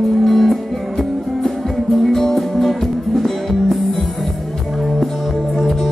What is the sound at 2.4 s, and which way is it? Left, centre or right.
Music, centre.